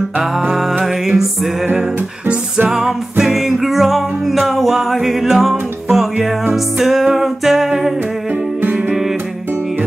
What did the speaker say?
I said something wrong, now I long for yesterday.